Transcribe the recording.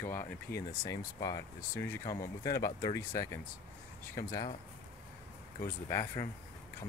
Go out and pee in the same spot as soon as you come home. Within about 30 seconds, she comes out, goes to the bathroom, comes.